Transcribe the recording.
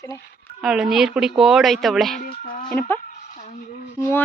ಅವಳು ನೀರು ಕುಡಿ ಕೋಡೋಯ್ತವಳೆ. ಏನಪ್ಪ?